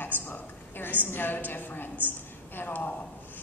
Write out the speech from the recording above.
Textbook. There is no difference at all.